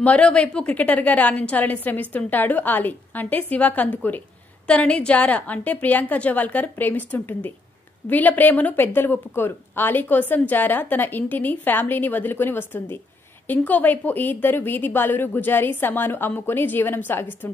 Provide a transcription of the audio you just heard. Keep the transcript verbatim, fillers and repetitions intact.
మరోవైపు క్రికెటర్గా రాణించాలని శ్రమిస్తుంటాడు ఆలీ అంటే శివ కందుకూరి. తనని జారా అంటే ప్రియాంక జవాల్కర్ ప్రేమిస్తుంటుంది. వీళ్ల ప్రేమను పెద్దలు ఒప్పుకోరు. ఆలీ కోసం జారా తన ఇంటిని, ఫ్యామిలీని వదులుకుని వస్తుంది. ఇంకోవైపు ఈ ఇద్దరు వీధి బాలురు గుజారీ సమాను అమ్ముకుని జీవనం సాగిస్తుంటారు.